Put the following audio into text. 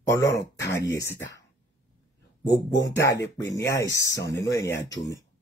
Ọlọ́run taari ẹ̀ síta. Gbogbo ohun tá a lè pè ní àìsàn nínú ìrìn àjò mi.